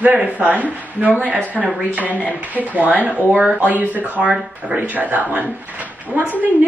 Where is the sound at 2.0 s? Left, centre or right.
Left.